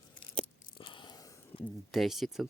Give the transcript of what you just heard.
10 см.